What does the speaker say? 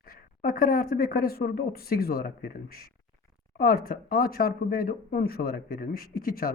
A kare artı B kare soruda 38 olarak verilmiş. Artı A çarpı B de 13 olarak verilmiş. 2 çarpı